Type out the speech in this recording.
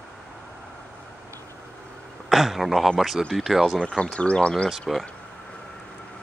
I don't know how much of the details going to come through on this, but.